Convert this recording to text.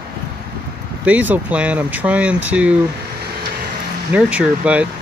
Basil plant I'm trying to nurture, but